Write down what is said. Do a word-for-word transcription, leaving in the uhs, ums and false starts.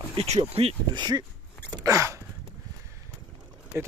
Et tu appuies dessus. Et